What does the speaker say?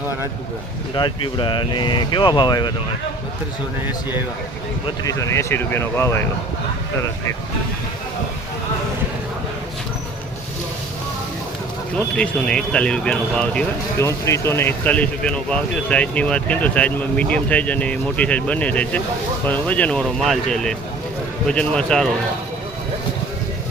રાજપીપળા. રાજપીપળા. અને કેવા ભાવ આવ્યા તમારે? 3280 આવ્યા. 3280 રૂપિયાનો ભાવ આવ્યો. સરસ છે. 3441 રૂપિયાનો ભાવ થયો. 3441 રૂપિયાનો ભાવ થયો. સાઇઝની વાત કરીએ તો સાઇઝમાં મીડિયમ સાઇઝ અને મોટી સાઇઝ બંને સાઇઝ છે, પણ વજનવાળો માલ છે એટલે વજનમાં સારો છે.